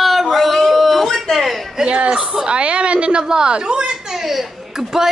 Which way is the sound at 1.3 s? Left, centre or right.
Centre.